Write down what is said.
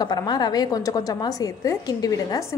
அப்புறமா ரவையை கொஞ்சம் கொஞ்சமாக சேர்த்து கிண்டி விடுங்க.